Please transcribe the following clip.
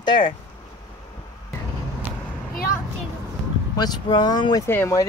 There. You don't see. What's wrong with him? Why